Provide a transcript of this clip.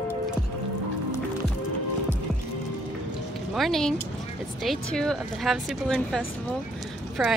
Good morning. It's day 2 of the Havasu Balloon Festival.